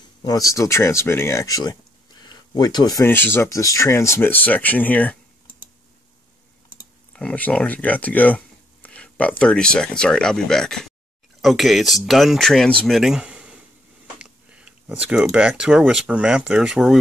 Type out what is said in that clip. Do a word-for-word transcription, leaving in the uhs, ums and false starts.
Well, it's still transmitting, actually. Wait till it finishes up this transmit section here. How much longer has it got to go? About thirty seconds. All right, I'll be back. Okay, it's done transmitting. Let's go back to our WSPR map. There's where we